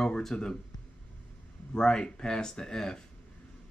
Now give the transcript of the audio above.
Over to the right past the F.